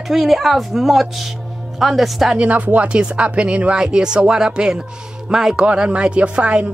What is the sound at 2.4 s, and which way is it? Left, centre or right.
Speech, right.